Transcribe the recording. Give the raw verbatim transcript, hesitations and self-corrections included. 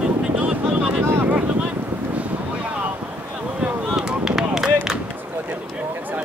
個踢踢晒。